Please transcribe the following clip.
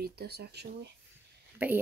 Read this actually. But yeah.